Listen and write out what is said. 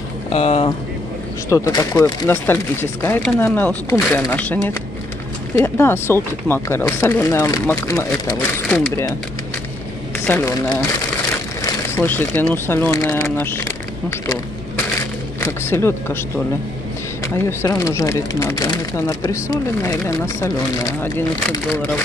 Что-то такое ностальгическое. А это, наверное, скумбрия наша, нет? Да, salted mackerel, соленая, это вот скумбрия соленая. Слышите, ну соленая наш, ну что, как селедка, что ли? А ее все равно жарить надо. Это она присоленная или она соленая? 11 долларов.